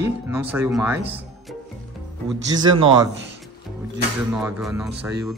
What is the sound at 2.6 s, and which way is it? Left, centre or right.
Speech, centre.